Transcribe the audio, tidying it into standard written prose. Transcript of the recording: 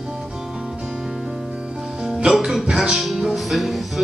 No compassion, no faith.